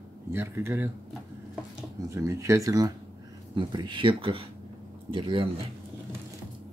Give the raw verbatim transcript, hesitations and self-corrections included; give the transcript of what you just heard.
Ярко горят. Замечательно. На прищепках гирлянда.